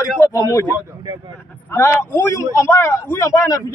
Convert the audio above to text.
Walikuwa pamoja na huyu ambaye.